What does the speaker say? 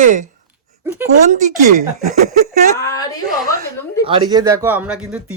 কোন দিকে? আর এই যে দেখো আমরা কিন্তু।